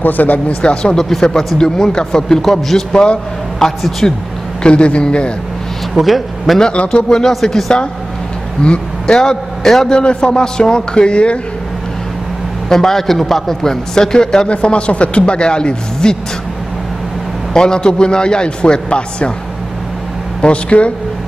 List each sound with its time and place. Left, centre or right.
0.0 s speech: left
0.6 s a man's voice: left
0.9 s a man's voice: centre
1.6 s a man's voice: centre
2.9 s a man's voice: centre
5.9 s speech: centre
6.6 s a man's voice: left
7.1 s a man's voice: centre
9.0 s a man's voice: centre
9.9 s a man's voice: left
12.6 s a man's voice: centre
17.6 s a man's voice: centre
20.4 s speech: left